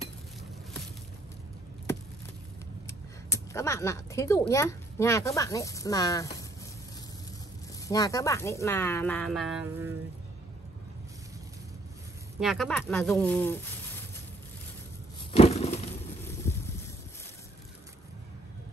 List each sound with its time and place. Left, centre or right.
2.9 s speech: centre
7.9 s speech: centre
12.4 s speech: centre
15.3 s a sound: centre